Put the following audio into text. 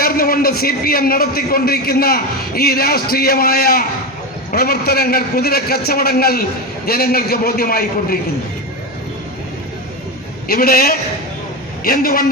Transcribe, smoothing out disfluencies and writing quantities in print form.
ചേർന്നുകൊണ്ട് CPM നടത്തിക്കൊണ്ടിരിക്കുന്ന ഈ രാഷ്ട്രീയമായ പ്രവർത്തനങ്ങൾ, കുതിര കച്ചവടങ്ങൾ ജനങ്ങൾക്ക് ബോധ്യമായിക്കൊണ്ടിരിക്കുന്നു. ഇവിടെ എന്തുകൊണ്ട്?